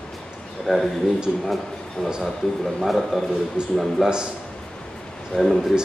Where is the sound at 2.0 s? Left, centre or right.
Centre.